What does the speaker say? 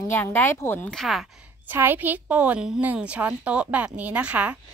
อย่างได้ผลค่ะ ใช้พริกป่น1ช้อนโต๊ะแบบนี้นะคะ